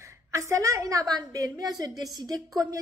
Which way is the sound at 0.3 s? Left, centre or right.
Right.